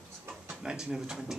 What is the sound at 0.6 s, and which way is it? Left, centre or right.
Speech, centre.